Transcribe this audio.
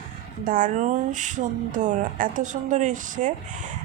দারুণ সুন্দর, এত সুন্দর এসছে।